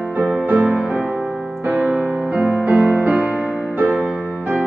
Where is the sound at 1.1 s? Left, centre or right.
Right.